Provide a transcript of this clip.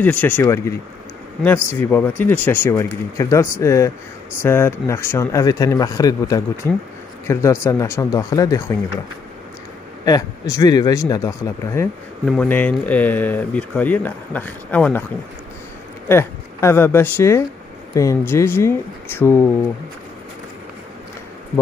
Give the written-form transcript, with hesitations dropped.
دل شەشێ وەرگری. نفسی في بابەتی دل شەشێ وەرگری. کردار سەر نەخشان ئەvê tenê me xirêt بۆ te گوتین. کردار سەر نەخشان داخلە دێ خوینی برا. ژ وێرێ ڤەژی نەداخلە برا هێ. نمونەیەن بیرکاریە نه نەخیر ئەوە نەخوینی. ئەvە بەشێ پێنجێ ژی چوو.